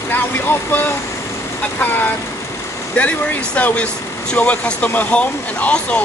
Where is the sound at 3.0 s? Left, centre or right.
Centre.